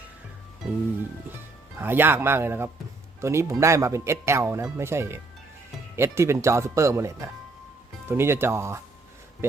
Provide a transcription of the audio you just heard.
นี่ หายากมากเลยนะครับ ตัวนี้ผมได้มาเป็น SL นะ ไม่ใช่ S ที่เป็นจอ Super AMOLED นะ ตัวนี้จะจอ